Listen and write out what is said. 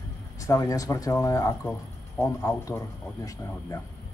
Stali nesmrteľné ako on autor od dnešného dňa.